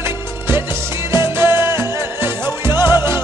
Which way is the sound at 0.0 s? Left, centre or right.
Right.